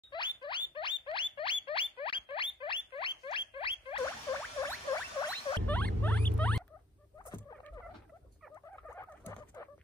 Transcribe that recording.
(no speech)